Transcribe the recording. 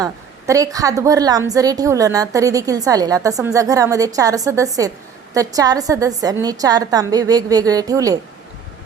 तर एक हातभर लांब जरी ठेवलं ना तरी देखील चालेल. आता समजा घरामध्ये 4 सदस्य आहेत तर 4 सदस्यांनी 4 तांबे वेगवेगळे ठेवले.